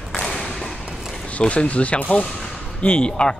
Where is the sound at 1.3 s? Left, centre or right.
Left.